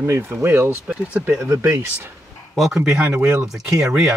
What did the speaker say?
Move the wheels, but it's a bit of a beast. Welcome behind the wheel of the Kia Rio.